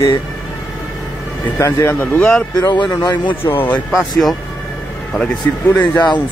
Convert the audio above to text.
Están llegando al lugar, pero bueno, no hay mucho espacio para que circulen. Ya un